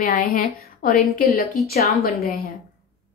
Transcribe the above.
आए हैं और इनके लकी चार्म बन गए हैं।